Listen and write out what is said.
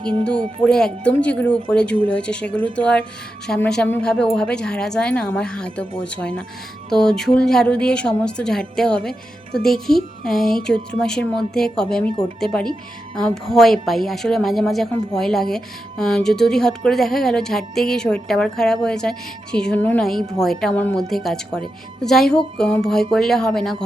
কিন্তু উপরে একদম যেগুলো উপরে ঝুল হয়েছে সেগুলো তো আর সামনাসামনিভাবে ওভাবে ঝাড়া যায় না, আমার হাতও পৌঁছয় না। তো ঝুল ঝাড়ু দিয়ে সমস্ত ঝাড়তে হবে। তো দেখি এই চৈত্র মাসের মধ্যে কবে আমি করতে পারি। ভয় পাই আসলে, মাঝে মাঝে এখন ভয় লাগে, যদি হট করে দেখা গেল ঝাড়তে গিয়ে শরীরটা আবার খারাপ হয়ে যায়, সেই জন্য না এই ভয়টা আমার মধ্যে কাজ করে। তো যাই হোক, ভয় করলে হবে না।